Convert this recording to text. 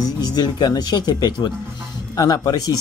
Издалека начать опять. Вот она по-российски.